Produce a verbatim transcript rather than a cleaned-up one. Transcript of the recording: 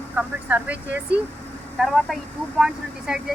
Complete survey చేసి తర్వాత ఈ two points decide.